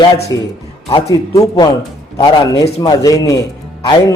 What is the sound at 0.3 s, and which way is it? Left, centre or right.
Speech, centre.